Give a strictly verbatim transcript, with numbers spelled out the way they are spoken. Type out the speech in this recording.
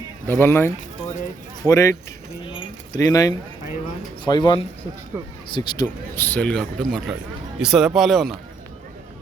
Double nine Four eight four eight three nine three nine five one five one six two. Six two. Sale కాకుంటే మాట్లాడి. ఇస్తుందా పాలేమన్నా?